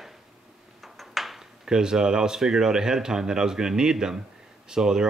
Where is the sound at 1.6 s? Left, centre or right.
Centre.